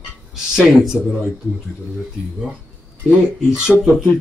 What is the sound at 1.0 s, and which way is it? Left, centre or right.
Speech, centre.